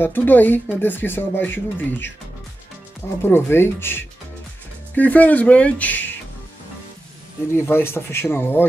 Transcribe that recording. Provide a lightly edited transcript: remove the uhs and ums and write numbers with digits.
Tá tudo aí na descrição abaixo do vídeo. Então aproveite, que infelizmente ele vai estar fechando a loja.